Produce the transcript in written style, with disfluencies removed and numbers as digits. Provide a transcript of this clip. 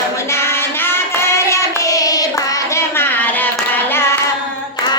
યમુનાના કર્યા બે ભાગ મારા વાલા.